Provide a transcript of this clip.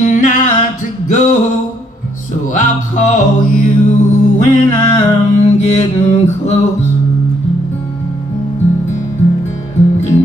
Not to go, so I'll call you when I'm getting close.